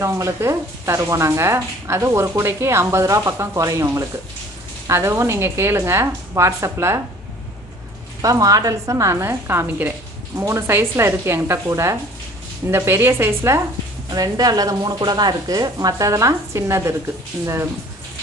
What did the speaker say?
உங்களுக்கு தருவோம் நாங்கள். அது ஒரு கூடைக்கு 50 ரூபா பக்கம் குறையும் உங்களுக்கு. அதுவும் நீங்கள் கேளுங்க வாட்ஸ்அப்பில். இப்போ மாடல்ஸும் நான் காமிக்கிறேன். 3 சைஸில் இருக்குது என்கிட்ட கூட. இந்த பெரிய சைஸில் 2 அல்லது 3 கூட தான் இருக்குது. மற்றதெல்லாம் சின்னது இருக்குது. இந்த.